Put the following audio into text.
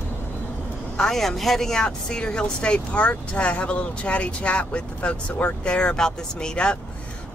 I am heading out to Cedar Hill State Park to have a little chatty chat with the folks that work there about this meetup.